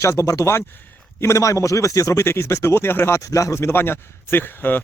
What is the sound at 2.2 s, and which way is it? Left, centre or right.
Speech, left.